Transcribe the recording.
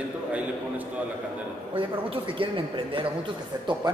Ahí le pones toda la candela. Oye, pero muchos que quieren emprender o muchos que se topan.